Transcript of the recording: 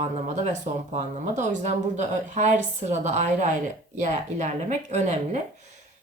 Puanlamada ve son puanlamada. O yüzden burada her sırada ayrı ayrı ilerlemek önemli.